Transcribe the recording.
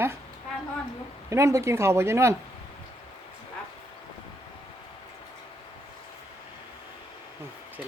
ป้านอนอยู่ ยายนวลไปกินข้าวบ่ยายนวล รับ เสร็จ